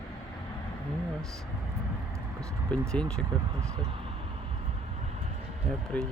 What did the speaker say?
І ось по серпантинчиках ось так я приїхав.